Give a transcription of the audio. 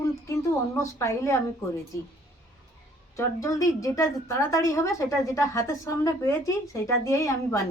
কিন্তু অন্য স্টাইলে আমি করেছি। চটজলদি যেটা তাড়াতাড়ি হবে সেটা, যেটা হাতের সামনে পেয়েছি সেটা দিয়েই আমি বানিয়ে।